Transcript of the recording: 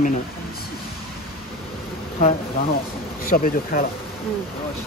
面的开，然后设备就开了。